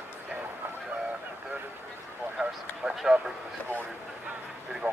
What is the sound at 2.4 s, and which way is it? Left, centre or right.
Speech, centre.